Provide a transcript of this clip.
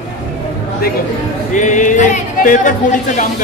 देखो, ये पेपर फोडीचं काम.